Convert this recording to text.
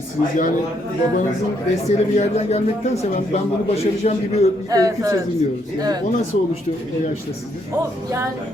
Yani babanızın desteğiyle bir yerden gelmektense ben bunu başaracağım gibi bir öykü sezinliyoruz. Yani o nasıl oluştu o yaşta sizde? O yani.